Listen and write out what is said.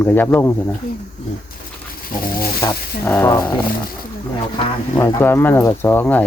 ขยับลงสินะ โอ้ครับ ก็เป็นแนวทาง ว่าตัวมันก็สองไอ้